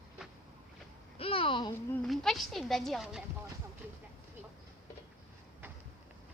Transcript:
Ну, почти доделанная полоса препятствий.